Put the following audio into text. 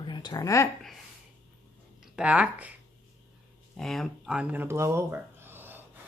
We're gonna turn it back and I'm gonna blow over.